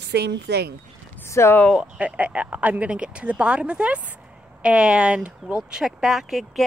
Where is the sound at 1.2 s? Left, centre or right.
Left.